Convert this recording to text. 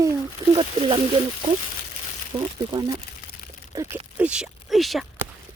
큰 것들 남겨놓고, 이거 하나 이렇게 으쌰 으쌰.